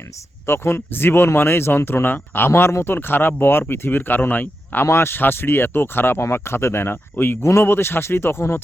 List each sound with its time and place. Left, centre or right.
0.4 s speech: left
2.5 s speech: left
4.9 s speech: left